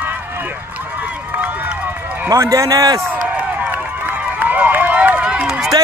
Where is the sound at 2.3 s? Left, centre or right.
Right.